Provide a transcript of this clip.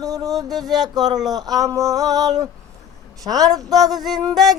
দুরুদ যে করলো আমল, সার্থক জিন্দেগি।